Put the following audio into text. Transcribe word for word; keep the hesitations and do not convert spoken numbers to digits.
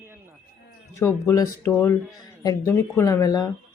সবগুলো স্টল একদমই খোলামেলা।